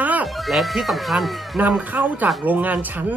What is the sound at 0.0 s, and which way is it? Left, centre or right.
Chicken, right.